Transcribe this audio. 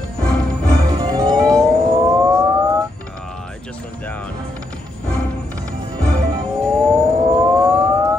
It just went down.